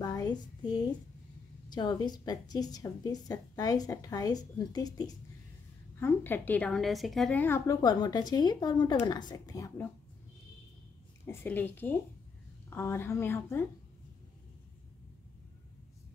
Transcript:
22, 23, 24, 25, 26, 27, 28, 29, 30। हम 30 राउंड ऐसे कर रहे हैं। आप लोग और मोटा चाहिए तो और मोटा बना सकते हैं आप लोग ऐसे लेके। और हम यहाँ पर।